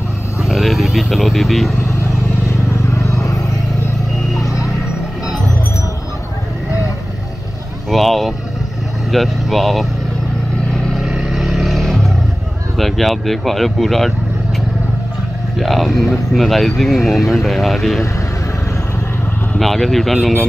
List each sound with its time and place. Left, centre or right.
0.4 s speech: centre
2.9 s vehicle: left
7.9 s vehicle: centre
9.1 s speech: centre
11.0 s vehicle: centre
12.7 s speech: centre
15.5 s speech: centre
19.6 s speech: centre